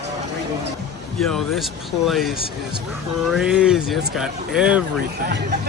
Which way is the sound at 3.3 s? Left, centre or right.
Centre.